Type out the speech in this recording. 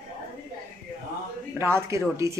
रात की रोटी थी।